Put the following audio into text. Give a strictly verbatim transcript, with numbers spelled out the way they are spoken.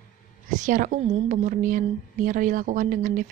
Secara umum, pemurnian nira dilakukan dengan